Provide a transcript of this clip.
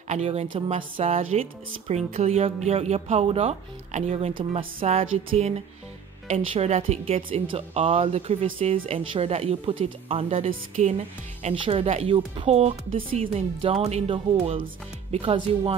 And you're going to massage it, sprinkle your powder, and you're going to massage it in. Ensure that it gets into all the crevices. Ensure that you put it under the skin. Ensure that you poke the seasoning down in the holes, because you want